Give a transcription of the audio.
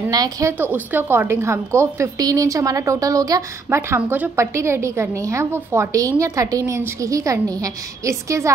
नेक है तो उसके अकॉर्डिंग हमको 15 इंच हमारा टोटल हो गया, बट हमको जो पट्टी रेडी करनी है वो 14 या 13 इंच की ही करनी है। इसके।